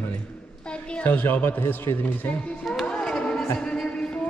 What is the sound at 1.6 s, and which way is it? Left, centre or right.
Speech, left.